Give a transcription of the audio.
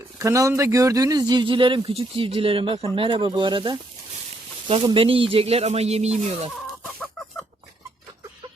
Kanalımda gördüğünüz civcivlerim, küçük civcivlerim, bakın merhaba bu arada. Bakın beni yiyecekler ama yemi yemiyorlar.